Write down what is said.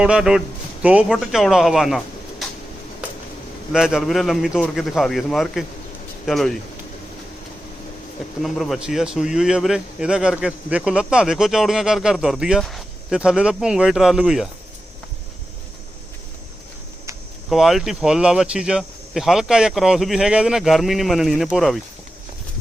چوڑا، 2 فٹ چوڑا ہوانا۔ لے چل ویرے، لمی توڑ کے دکھا دئیے سمار کے۔ چلو جی، اک نمبر بچی آ، سوئی ہوئی آ ویرے۔ ایہدا کر کے دیکھو لتاں دیکھو چوڑیاں کر کر تردی آ تے تھلے دا بھونگا ہی ٹرال ہوئی آ۔ کوالٹی فل آ بچی چ تے ہلکا جیہا کراس وی ہیگا ایہدے نال، گرمی نہیں مننی ایہنے بھورا وی۔